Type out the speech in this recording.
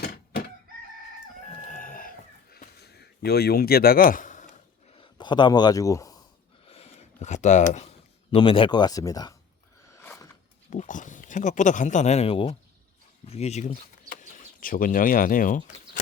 요 용기에다가 퍼담아 가지고 갖다 놓으면 될 것 같습니다. 뭐 생각보다 간단하네요, 요거. 이게 지금 적은 양이 아니에요.